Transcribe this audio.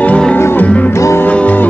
(no speech)